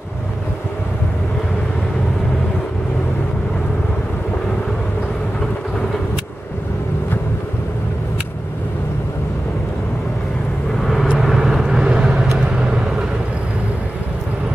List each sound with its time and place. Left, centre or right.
10.8 s vehicle: centre